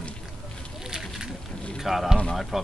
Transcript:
He caught, I don't know, I probably